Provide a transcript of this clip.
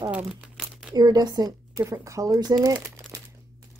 iridescent different colors in it.